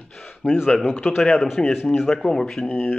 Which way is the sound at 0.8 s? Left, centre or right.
Left.